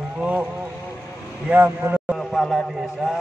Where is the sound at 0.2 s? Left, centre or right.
Centre.